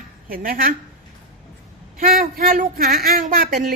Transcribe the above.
เห็นไหมคะ ถ้าลูกค้าอ้างว่าเป็น